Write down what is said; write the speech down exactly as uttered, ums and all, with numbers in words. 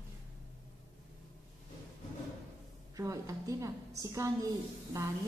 Rồi đọc tiếp nào. 시간이 많이.